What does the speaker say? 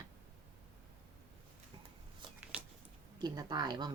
กินแล้วตายบ่